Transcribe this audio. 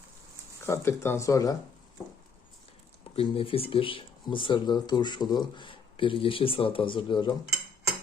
Kattıktan sonra bugün nefis bir mısırlı, turşulu bir yeşil salata hazırlıyorum.